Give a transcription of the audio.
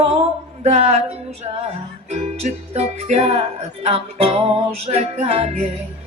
Wygląda róża, czy to kwiat, a może kamień?